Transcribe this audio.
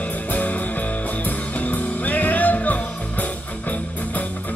Well, don't.